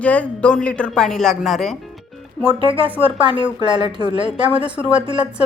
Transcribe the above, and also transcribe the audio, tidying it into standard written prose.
म्हणजे 2 लिटर पाणी लागणार आहे. मोठ्या गॅसवर पाणी उकळायला ठेवलं आहे. त्यामध्ये सुरुवातीला.